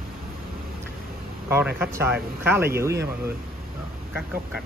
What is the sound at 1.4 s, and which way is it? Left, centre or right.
Speech, centre.